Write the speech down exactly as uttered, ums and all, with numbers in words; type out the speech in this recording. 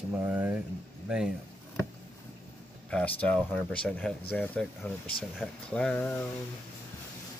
Alright, bam. Pastel, one hundred percent het Xanthic, one hundred percent het Clown.